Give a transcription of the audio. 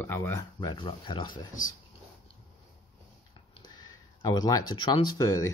Our Redrock head office. I would like to transfer the